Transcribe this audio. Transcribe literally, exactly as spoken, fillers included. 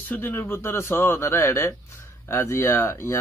কিছুদিনের ভিতরে স ওনারা এড়ে আজিয়া।